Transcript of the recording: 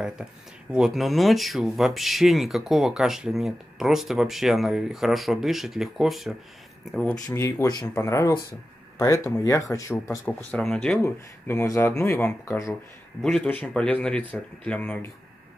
Вот, но ночью вообще никакого кашля нет. Просто вообще она хорошо дышит, легко все. В общем, ей очень понравился. Поэтому я хочу, поскольку все равно делаю, думаю, заодно и вам покажу. Будет очень полезный рецепт для многих.